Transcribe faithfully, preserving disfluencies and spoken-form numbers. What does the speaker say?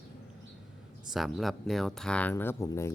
สำหรับแนวทางนะครับผมใน